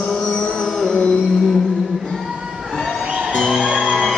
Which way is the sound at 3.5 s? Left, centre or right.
Centre.